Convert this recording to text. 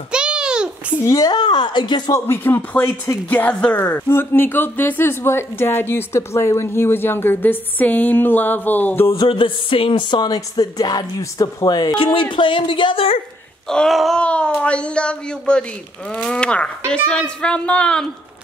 Thanks! Yeah, and guess what? We can play together. Look, Niko, this is what Dad used to play when he was younger. This same level. Those are the same Sonics that Dad used to play. Can we play them together? Oh, I love you, buddy. Mwah. This one's from Mom.